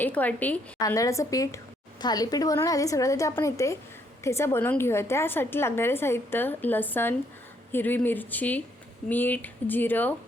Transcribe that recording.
1 वाटी तांदळाचं पीठ. थालीपीठ बनवण्याआधी सगळ्यात आधी आपण इथे ठेचा बनवून घेऊया. त्यासाठी लागणारे साहित्य: लसण, हिरवी मिरची, मीठ, जिरं.